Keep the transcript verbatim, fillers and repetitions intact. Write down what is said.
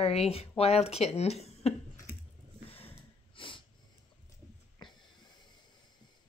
Sorry, wild kitten.